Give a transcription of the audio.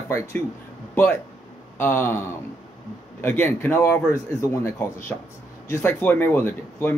Fight too. But again, Canelo Alvarez is the one that calls the shots. Just like Floyd Mayweather did. Floyd